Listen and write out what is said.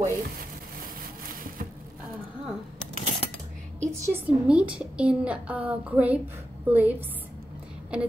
It's just meat in grape leaves, and